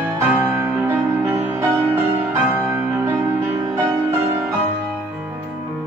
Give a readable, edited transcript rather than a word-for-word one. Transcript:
(no speech)